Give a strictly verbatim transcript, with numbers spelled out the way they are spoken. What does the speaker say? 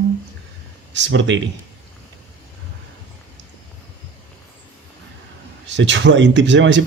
Seperti ini. Saya coba intip, saya masih